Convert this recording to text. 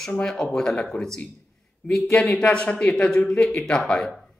সময় অবহেলা করেছি। বিজ্ঞান এটার সাথে এটা জুড়লে এটা হয়।